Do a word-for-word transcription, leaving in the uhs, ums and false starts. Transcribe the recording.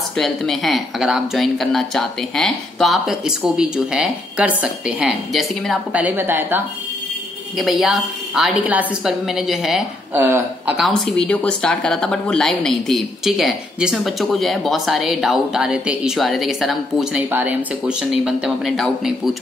Twelfth में हैं, अगर आप ज्वाइन करना चाहते हैं तो आप इसको भी जो है कर सकते हैं। जैसे कि मैंने आपको पहले भी बताया था कि भैया आरडी क्लासेस पर भी मैंने जो है अकाउंट्स की वीडियो को स्टार्ट करा था, बट वो लाइव नहीं थी, ठीक है, जिसमें बच्चों को जो है बहुत सारे डाउट आ रहे थे, इशू आ रहे थे कि सर हम पूछ नहीं पा रहे, हमसे क्वेश्चन नहीं बनते, हम अपने डाउट नहीं पूछ।